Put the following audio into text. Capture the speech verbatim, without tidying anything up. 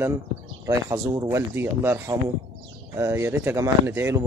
رايح أزور والدي الله يرحمه. آه يا ريت يا جماعة ندعي له.